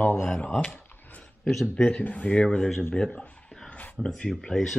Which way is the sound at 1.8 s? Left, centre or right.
Left.